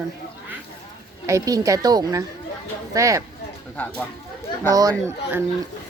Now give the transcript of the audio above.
ไอ้ปิ้งไก่โต้งนะ แซ่บ มันผักวะ บอนอัน